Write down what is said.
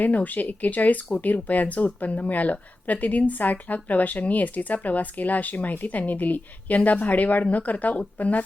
941 कोटी रुपयांचं उत्पन्न मिळालं. प्रतिदिन 60 लाख प्रवाशांनी एसटीचा प्रवास केला, अशी माहिती त्यांनी दिली. यंदा भाडेवाढ न करता उत्पन्नात.